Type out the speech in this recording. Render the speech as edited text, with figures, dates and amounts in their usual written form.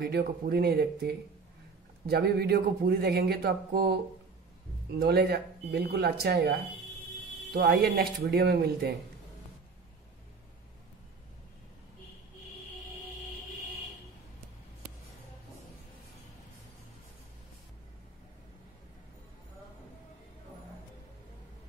Video को पूरी नहीं देखते। जब भी वीडियो को पूरी देखेंगे तो आपको नॉलेज बिल्कुल अच्छा आएगा। तो आइए नेक्स्ट वीडियो में मिलते हैं।